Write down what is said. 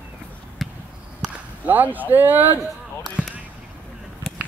Lang stehen!